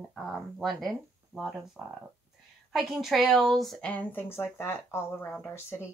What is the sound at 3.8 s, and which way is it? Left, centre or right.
Speech, centre.